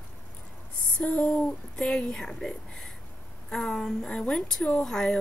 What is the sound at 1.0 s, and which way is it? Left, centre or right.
A woman's voice, centre.